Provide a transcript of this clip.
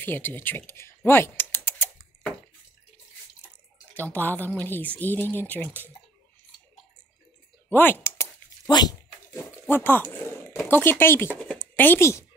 He'll do a trick. Roy! Don't bother him when he's eating and drinking. Roy! Roy! What paw? Go get baby. Baby!